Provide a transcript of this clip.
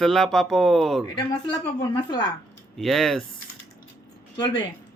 মশলা পাপড়। এটা মশলা পাপড়, মশলা। ইয়েস। চলবে।